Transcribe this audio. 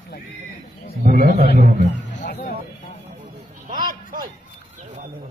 Bowler Raju Ahmed.